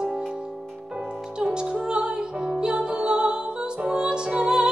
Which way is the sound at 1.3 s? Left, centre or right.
Right.